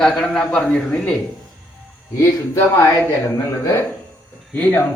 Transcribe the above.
ആക്കണം ഞാൻ പറഞ്ഞിരുന്നില്ലേ? ഈ ശുദ്ധമായ ജലം എന്നുള്ളത് ഈ.